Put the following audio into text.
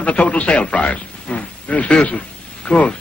Of the total sale price. Yes, of course.